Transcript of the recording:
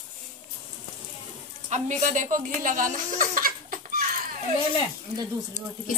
अम्मी का देखो घी लगाना। ले ले दूसरी रोटी।